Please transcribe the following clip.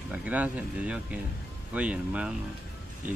La gracia de Dios que soy hermano.